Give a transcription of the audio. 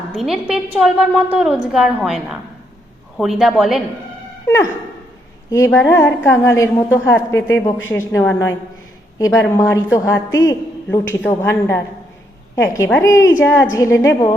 দিনের পেট চলবার মতো রোজগার হয় না। হরিদা বলেন, না, এবার আর কাঙালের মতো হাত পেতে বকশিস নেওয়া নয়, এবার মারিত হাতি লুঠিত ভাণ্ডার, একেবারেই যা ঝেলে নেব।